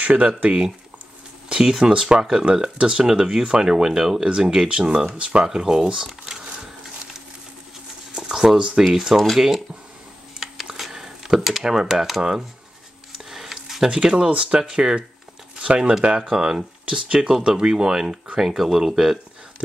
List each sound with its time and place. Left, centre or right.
0.0 s speech: right
1.5 s speech: right
5.5 s speech: centre
6.4 s a sound: right
8.1 s shuffling cards: centre
9.1 s speech: centre
10.8 s a sound: centre
11.6 s speech: centre
13.3 s a sound: centre
13.8 s speech: right
14.6 s speech: centre